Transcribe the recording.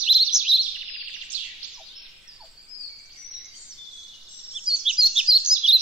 (no speech)